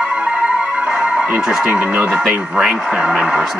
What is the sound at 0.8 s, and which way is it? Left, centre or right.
Music, right.